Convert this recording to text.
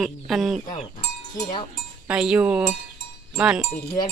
อัน เจ้าก็ที่แล้ว ไปอยู่บ้าน เป็นเฮือน